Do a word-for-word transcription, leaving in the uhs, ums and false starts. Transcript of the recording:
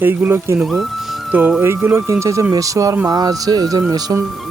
এইগুলো কিনবো। তো এইগুলো কিনছে যে মেসো আর মা আছে, এই যে মেসো।